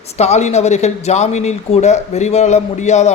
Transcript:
ஸ்டாலின் அவர்கள் ஜாமீனில் கூட வெளிவர முடியாத.